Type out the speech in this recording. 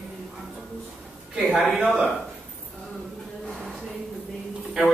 Octopus. Okay, how do you know that? Because you say the baby. And